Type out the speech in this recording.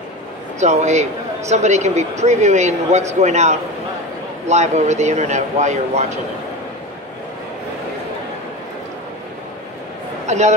So somebody can be previewing what's going out live over the internet while you're watching it. Another